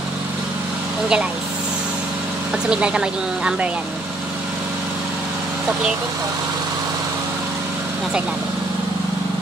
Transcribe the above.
Angel Eyes. Pag sumignal ka, magiging amber yan. So clear din to. Yan, side natin.